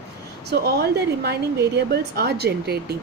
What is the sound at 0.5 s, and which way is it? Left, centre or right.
A woman's voice, right.